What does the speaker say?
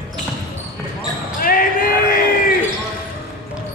Amy!